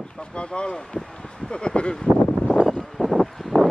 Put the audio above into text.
Stop.